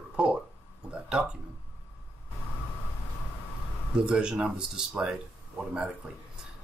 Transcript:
Report or that document, the version number is displayed automatically.